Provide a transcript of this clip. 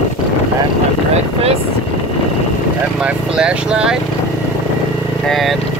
I have my breakfast, I have my flashlight, and